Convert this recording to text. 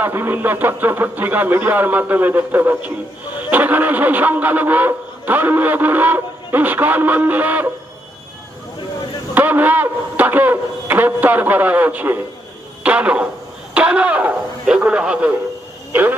বিভিন্ন পত্র পত্রিকা মিডিয়ার মাধ্যমে দেখতে পাচ্ছি। সেখানে সেই সংখ্যালঘু ধর্মীয় গুরু ইস্কন মন্দিরের প্রভু, তাকে গ্রেপ্তার করা হয়েছে। কেন কেন এগুলো হবে?